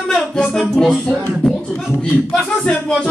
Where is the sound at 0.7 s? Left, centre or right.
Centre.